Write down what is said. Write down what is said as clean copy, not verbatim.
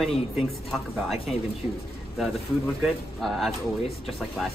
Many things to talk about. I can't even choose. The food was good, as always, just like last.